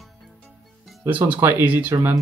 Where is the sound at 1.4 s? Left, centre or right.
Right.